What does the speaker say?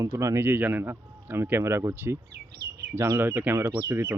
সন্তুনা নিজেই জানে না আমি ক্যামেরা করছি, জানলে হয়তো ক্যামেরা করতে দিত।